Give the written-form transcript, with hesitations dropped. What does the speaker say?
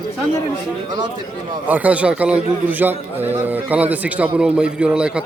Sen nerelisin? Ben Antepliyim abi. Arkadaşlar, kanalı durduracağım. Kanal destek için abone olmayı, videolara like atmayı.